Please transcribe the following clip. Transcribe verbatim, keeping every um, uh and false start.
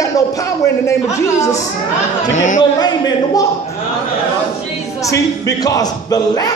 Got no power in the name of Jesus to get no lame man to walk. See, because the lack